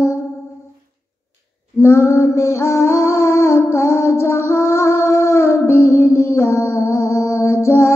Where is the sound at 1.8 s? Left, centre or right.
Left.